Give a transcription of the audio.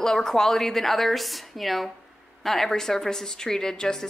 Lower quality than others, you know, not every surface is treated just as